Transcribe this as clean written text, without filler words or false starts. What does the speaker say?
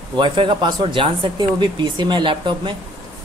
Wifi का password जान सकते हैं, वो भी पीसी में, लैपटॉप में।